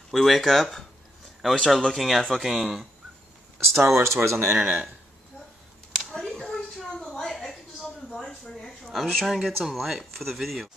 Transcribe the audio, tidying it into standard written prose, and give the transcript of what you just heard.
We wake up and we start looking at fucking Star Wars toys on the internet. Why do you always turn on the light? I can just open blinds for natural. I'm just trying to get some light for the video.